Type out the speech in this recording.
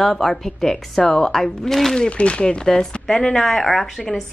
Love our picnic. So I really, really appreciated this. Ben and I are actually gonna